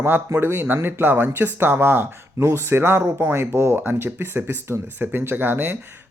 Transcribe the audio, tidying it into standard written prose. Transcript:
పరమాత్ముడివి నన్నిట్లా వంచిస్తావా, నువ్వు శిలారూపం అయిపో అని చెప్పి శపిస్తుంది. శపించగానే